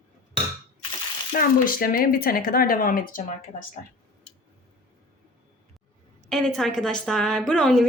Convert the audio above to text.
Ben bu işlemi bitene kadar devam edeceğim arkadaşlar. Evet arkadaşlar, brownie'mi